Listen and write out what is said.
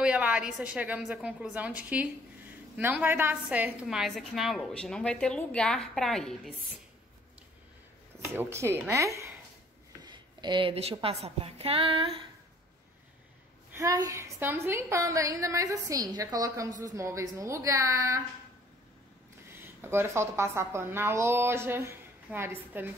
Eu e a Larissa chegamos à conclusão de que não vai dar certo mais aqui na loja. Não vai ter lugar pra eles. Fazer o quê, né? É, deixa eu passar pra cá. Ai, estamos limpando ainda, mas assim, já colocamos os móveis no lugar. Agora falta passar pano na loja. A Larissa tá limpando.